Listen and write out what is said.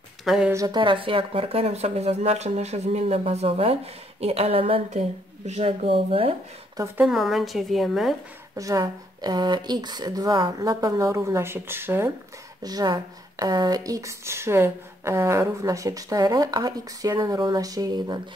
Że teraz jak markerem sobie zaznaczę nasze zmienne bazowe i elementy brzegowe, to w tym momencie wiemy, że x2 na pewno równa się 3, że x3 równa się 4, a x1 równa się 1.